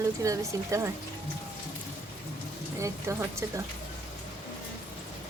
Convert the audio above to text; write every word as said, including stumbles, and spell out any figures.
আলু কীভাবে চিনতে হয়? এই তো হচ্ছে তো।